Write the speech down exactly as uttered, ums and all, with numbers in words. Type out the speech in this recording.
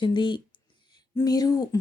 మీరు.